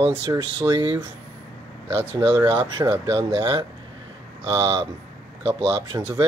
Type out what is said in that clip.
Balancer sleeve, that's another option. I've done that. A couple options.